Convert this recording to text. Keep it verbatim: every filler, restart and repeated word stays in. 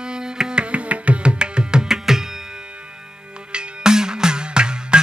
(no speech)